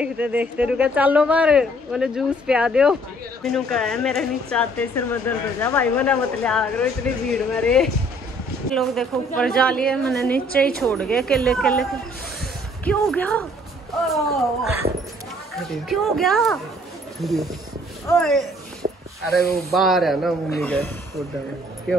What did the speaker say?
देखते देखते रुका, चलो बाहर, मैंने जूस पिया दियो। मैंने कहा है मेरे नीचे आते सिर में दर्द हो जा भाई, मना मत ले करो इतनी भीड़ में रे। लोग देखो ऊपर जा लिए, मैंने नीचे ही छोड़ गए अकेले अकेले। क्यों हो गया, क्यों हो गया? अरे वो बाहर है ना मम्मी के। क्या?